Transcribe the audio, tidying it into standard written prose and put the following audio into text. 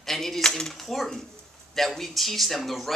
And it is important that we teach them the right